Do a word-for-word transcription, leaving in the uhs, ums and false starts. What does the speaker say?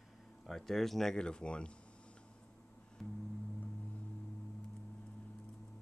All right, there's negative one.